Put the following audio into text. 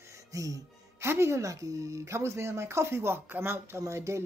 The happy-go-lucky. Come with me on my coffee walk. I'm out on my daily.